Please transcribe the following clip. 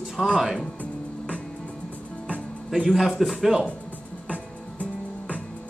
Time that you have to fill.